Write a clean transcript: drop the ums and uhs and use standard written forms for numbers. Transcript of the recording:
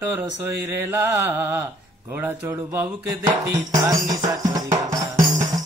ସୋଇରେଲା, ଘୋଡ଼ା ଚଢୁ ବାବୁକେ ଦେଖି ତାର ନିଶା ଚଢ଼ିଗଲା।